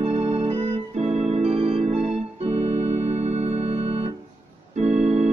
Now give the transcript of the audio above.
(no speech)